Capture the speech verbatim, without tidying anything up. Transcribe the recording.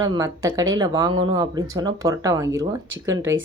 மற்ற கடையில் வாங்கணும் அப்படின்னு சொன்னால் புரோட்டா வாங்கிடுவோம். Chicken rice.